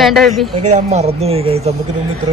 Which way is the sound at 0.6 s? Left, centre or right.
Right.